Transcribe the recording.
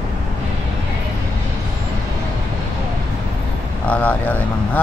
Al área de Manhattan.